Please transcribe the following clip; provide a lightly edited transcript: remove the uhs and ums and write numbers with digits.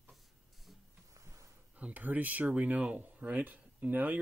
I'm pretty sure we know, right? Now you're